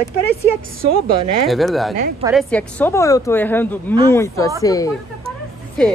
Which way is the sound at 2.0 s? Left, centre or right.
Right.